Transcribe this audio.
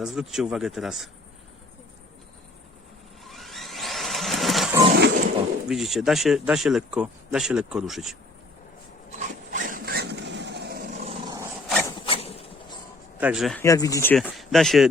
Zwróćcie uwagę teraz. O, widzicie, da się lekko ruszyć. Także, jak widzicie, da się.